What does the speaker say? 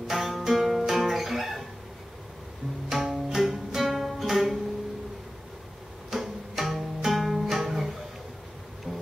(no speech)